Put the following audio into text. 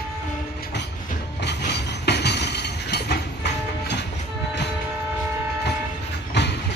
(no speech)